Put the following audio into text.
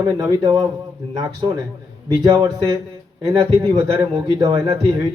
તમે નવી દવા નાખશો ને, બીજા વર્ષે એનાથી બી વધારે મોંઘી દવા, એનાથી હેવી.